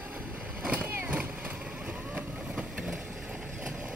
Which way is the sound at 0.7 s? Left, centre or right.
Right.